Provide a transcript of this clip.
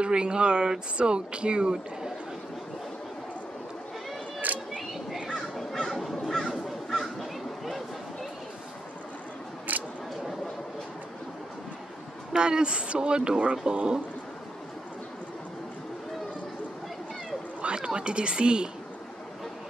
Her, it's so cute. That is so adorable. What did you see?